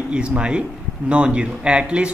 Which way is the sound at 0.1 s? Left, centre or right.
Centre.